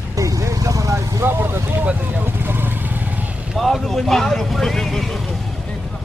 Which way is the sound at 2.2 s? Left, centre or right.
Right.